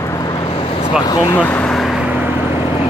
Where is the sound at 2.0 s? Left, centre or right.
Right.